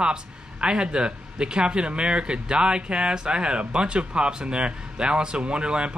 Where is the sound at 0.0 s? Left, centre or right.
Right.